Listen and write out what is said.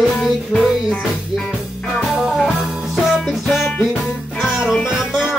Me crazy, yeah. Something's driving me out of my mind.